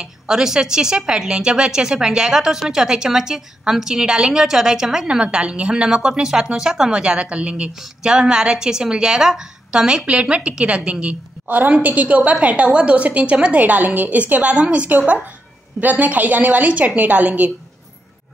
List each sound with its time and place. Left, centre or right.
0.0 s a woman's voice: centre; by 17.5 s right